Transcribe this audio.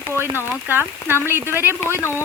പോയി നോക്കാം. നമ്മൾ ഇതുവരെയും പോയി.